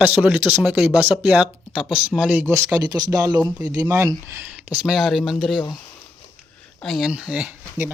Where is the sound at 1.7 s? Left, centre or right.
Centre.